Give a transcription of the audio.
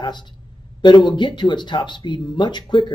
but it will get to its top speed much quicker.